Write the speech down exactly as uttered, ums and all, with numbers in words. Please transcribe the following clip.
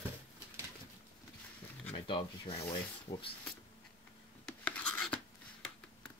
My dog just ran away. Whoops.